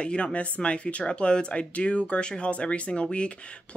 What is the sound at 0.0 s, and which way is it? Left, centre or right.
Speech, left.